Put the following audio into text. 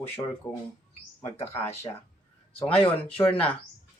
Sure kung magkakasya. So ngayon, sure na.